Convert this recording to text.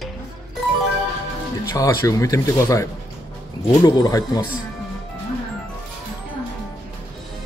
でチャーシューも見てみてください。ゴロゴロ入ってます。